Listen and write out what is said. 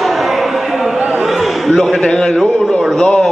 Los que tengan el 1, el 2.